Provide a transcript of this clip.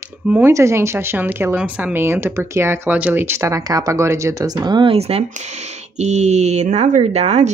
Muita gente achando que é lançamento, porque a Claudia Leitte tá na capa agora, Dia das Mães, né? E, na verdade,